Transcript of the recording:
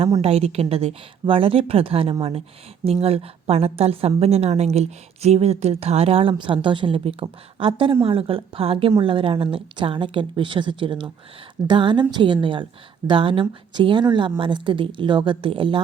പണമുണ്ടായിരിക്കേണ്ടത് വളരെ പ്രധാനമാണ്. നിങ്ങൾ പണത്താൽ സമ്പന്നനാണെങ്കിൽ ജീവിതത്തിൽ ധാരാളം സന്തോഷം ലഭിക്കും. അത്തരം ആളുകൾ ഭാഗ്യമുള്ളവരാണെന്ന് ചാണക്യൻ വിശ്വസിച്ചിരുന്നു. ദാനം ചെയ്യുന്നയാൾ. ദാനം ചെയ്യാനുള്ള മനസ്ഥിതി ലോകത്ത് എല്ലാ.